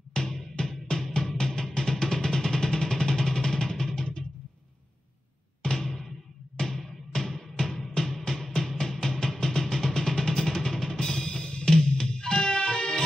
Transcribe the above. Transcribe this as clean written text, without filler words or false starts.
(no speech)